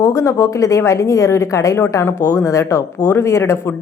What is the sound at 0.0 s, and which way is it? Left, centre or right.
A woman's voice, left.